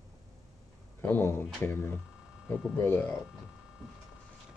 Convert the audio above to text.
Come on, camera. Help a brother out.